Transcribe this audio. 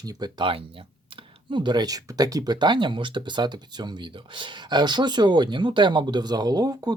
Питання. Ну, до речі, такі питання можете писати під цим відео. Що сьогодні? Ну, тема буде в заголовку.